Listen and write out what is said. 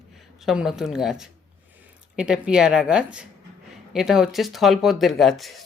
সব নতুন গাছ। এটা পেয়ারা গাছ, এটা হচ্ছে স্থলপদ্মের গাছ।